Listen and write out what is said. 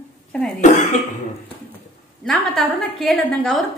ಚೆನ್ನಾಗಿದೆಯಾ? ನಾ ಮತ್ತೆ ಅವ್ರನ್ನ ಕೇಳೋದು, ನಂಗೆ ಅವ್ರ.